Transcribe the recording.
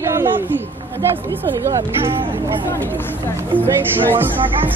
You're lucky. And this one is all I'm very bright.